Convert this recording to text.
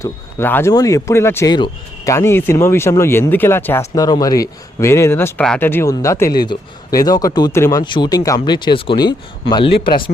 రాజమౌళి ఎప్పుడు ఇలా చేయరు, కానీ ఈ సినిమా విషయంలో ఎందుకు ఇలా చేస్తున్నారో మరి వేరే ఏదైనా స్ట్రాటజీ ఉందా తెలియదు. లేదా ఒక 2-3 months shooting complete చేసుకుని మళ్ళీ ప్రెస్.